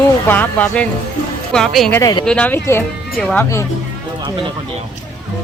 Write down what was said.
Warp warp เล่น warp เองก็ได้เดี๋ยวดูนะพี่เกมเดี๋ยว warp เอง วาร์ปไปเลยคนเดียว